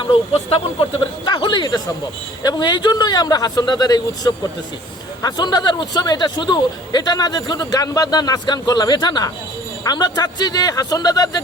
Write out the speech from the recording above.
আমরা উপস্থাপন করতে পারি, তাহলেই এটা সম্ভব। এবং এই জন্যই আমরা হাসন রাজার এই উৎসব করতেছি। হাসন রাজার উৎসব এটা শুধু এটা না যে শুধু গান বাজনা নাচ গান করলাম, এটা না। আমরা চাচ্ছি যে হাসন রাজার যে